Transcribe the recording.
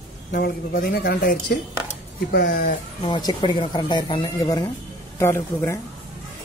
நம்மளுக்கு இப்போ பார்த்தீங்கன்னா கரண்ட் ஆயிடுச்சு. இப்போ நம்ம செக் பண்ணிக்கிறோம் கரண்ட் ஆயிருக்கான்னு. இங்கே பாருங்கள், ட்ராட்டல் கொடுக்குறேன்.